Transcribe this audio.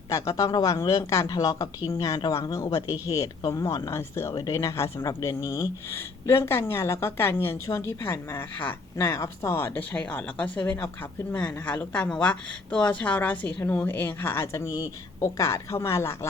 แต่ก็ต้องระวังเรื่องการทะเลาะกับทีมงานระวังเรื่องอุบัติเหตุล้มหมอนนอนเสื่อไว้ด้วยนะคะสำหรับเดือนนี้ เรื่องการงานแล้วก็การเงินช่วงที่ผ่านมาค่ะ Nine of Swords The Chariot แล้วก็ Seven of Cups ขึ้นมานะคะ ลูกตาลมองว่าตัวชาวราศีธนูเองค่ะ อาจจะมีโอกาสเข้ามาหลากหลาย